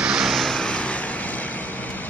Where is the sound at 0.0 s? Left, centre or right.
Centre.